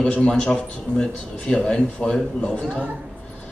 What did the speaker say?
Mannschaft mit vier Reihen voll laufen kann.